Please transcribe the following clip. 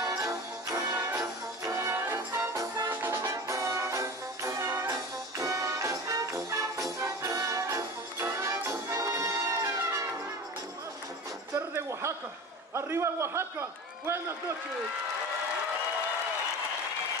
Ser de Oaxaca, ¡arriba Oaxaca! Buenas noches.